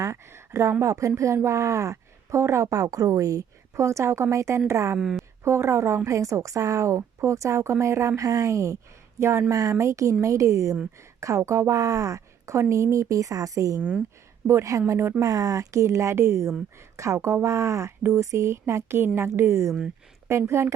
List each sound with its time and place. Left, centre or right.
0.0 s a woman's voice: right
4.9 s a woman's voice: centre
5.4 s a woman's voice: right
9.5 s a woman's voice: right
13.7 s speech: centre
14.4 s a woman's voice: right
15.2 s a woman's voice: right